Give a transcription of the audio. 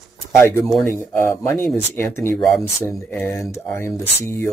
Hi, good morning. My name is Anthony Robinson, and I am the CEO